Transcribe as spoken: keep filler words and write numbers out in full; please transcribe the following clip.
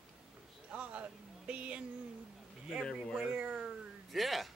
Uh, being Been everywhere. everywhere. Yeah.